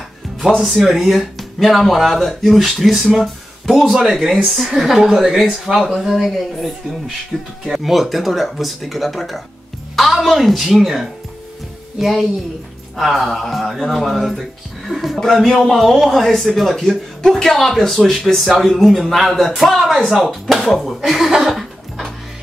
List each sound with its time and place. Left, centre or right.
0.6 s speech: centre